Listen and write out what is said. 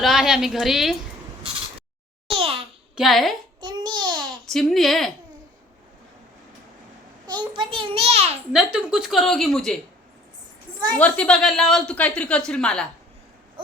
आलो आहे आम्ही घरी. क्या है? चिमणी है. नहीं, तुम कुछ करोगी मुझे. वरती बघायला लावाल, तू काहीतरी करशील मला.